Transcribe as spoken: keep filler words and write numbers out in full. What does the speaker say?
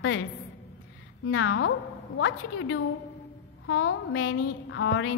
Now, what should you do? How many oranges?